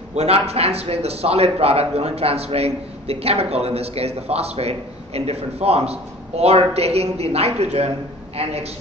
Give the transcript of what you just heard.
We're not transferring the solid product, we're only transferring the chemical, in this case the phosphate, in different forms, or taking the nitrogen and